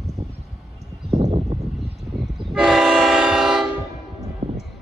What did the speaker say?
(no speech)